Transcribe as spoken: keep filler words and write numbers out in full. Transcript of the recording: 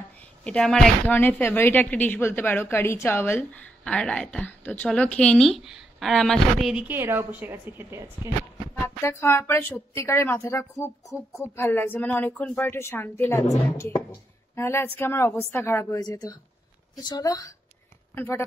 এটা আমার এক ধরনের ফেভারিট একটা ডিশ বলতে পারো, কারি চাওয়াল আর রায়তা। তো চলো খেয়ে নিই। আর আমার সাথে এদিকে এরাও বসে গেছে খেতে আজকে। ভাতটা খাওয়ার পরে সত্যিকারের মাথাটা খুব খুব খুব ভালো লাগছে, মানে অনেকক্ষণ পর একটু শান্তি লাগছে আর কি, নাহলে আজকে আমার অবস্থা খারাপ হয়ে যেত। তো চলো ফটা।